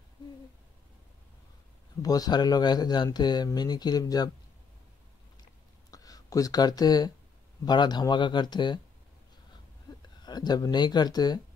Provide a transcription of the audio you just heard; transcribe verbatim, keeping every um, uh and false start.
बहुत सारे लोग ऐसे जानते हैं, मिनी क्लिप जब कुछ करते हैं बड़ा धमाका करते हैं, जब नहीं करते।